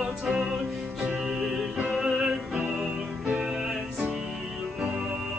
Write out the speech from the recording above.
唱，使人永远喜乐。